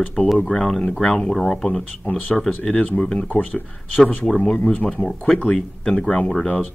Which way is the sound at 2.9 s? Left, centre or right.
Left.